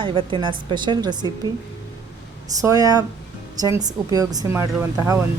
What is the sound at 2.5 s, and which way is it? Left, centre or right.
Speech, centre.